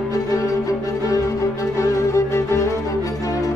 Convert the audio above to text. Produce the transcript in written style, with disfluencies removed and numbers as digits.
(no speech)